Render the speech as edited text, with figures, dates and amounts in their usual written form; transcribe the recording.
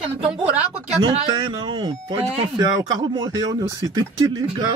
Tem um buraco aqui atrás. Não tem, não. Pode confiar. O carro morreu, Neuci. Tem que ligar.